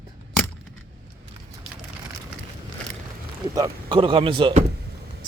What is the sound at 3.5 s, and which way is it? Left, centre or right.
Speech, centre.